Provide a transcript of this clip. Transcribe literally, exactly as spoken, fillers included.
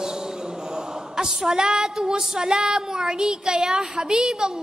الصلاة والسلام عليك يا حبيب.